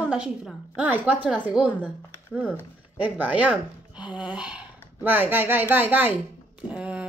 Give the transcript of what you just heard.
Seconda cifra. Ah, il 4 è la seconda. Ah, e vai, ah. Vai, vai, vai, vai, vai.